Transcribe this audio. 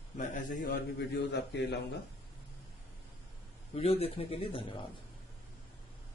मैं ऐसे ही और भी वीडियोज़ आपके लिए लाऊंगा। वीडियो देखने के लिए धन्यवाद।